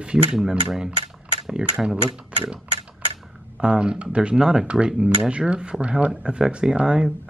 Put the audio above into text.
Fusion membrane that you're trying to look through. There's not a great measure for how it affects the eye.